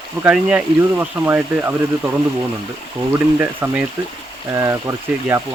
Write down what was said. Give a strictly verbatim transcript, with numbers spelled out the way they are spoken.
അപ്പോൾ കഴിഞ്ഞ ഇരുപത് വർഷമായിട്ട് അവരിത് തുടർന്ന് പോകുന്നുണ്ട്. കോവിഡിന്റെ സമയത്ത് ആ, കുറച്ച് ഗ്യാപ്പ്.